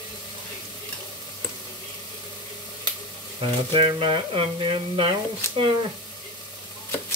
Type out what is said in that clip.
Spider-Man.